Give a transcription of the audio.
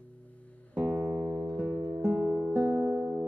(no speech)